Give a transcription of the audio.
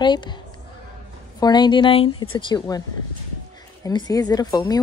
Stripe, $4.99. It's a cute one. Let me see, is it a foamy